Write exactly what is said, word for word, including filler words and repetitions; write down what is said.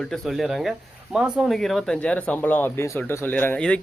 சொல்லிட்டு சொல்லிடுறாங்க. மாதம் உனக்கு இருபத்தஞ்சாயிரம் சம்பளம் அப்படின்னு சொல்லிட்டு சொல்லிடுறாங்க. இதை.